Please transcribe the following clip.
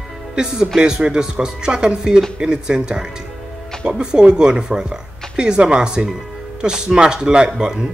This is a place where we discuss track and field in its entirety. But before we go any further, please, I'm asking you to smash the like button.